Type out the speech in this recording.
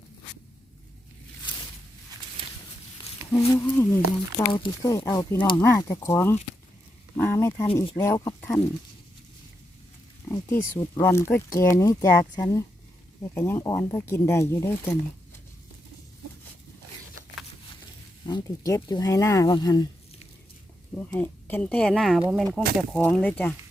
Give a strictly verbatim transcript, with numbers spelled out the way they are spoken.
โอ้ยนี่น้องเตาที่เคยเอาพี่น้องหน้าเจะของ มาไม่ทันอีกแล้วครับท่าน ไอ้ที่สุดหล่อนก็แก่นี้จากฉัน แต่ก็ยังอ่อนพอกินได้อยู่ได้อจ้ะนี่ น้องที่เก็บอยู่ให้หน้าบางหัน อยู่ให้แท่นแท่หน้าบ่แม่นของเจ้าของเลยจ้ะ